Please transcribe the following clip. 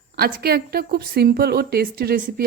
আজকে একটা খুব সিম্পল ও টেস্টি রেসিপি।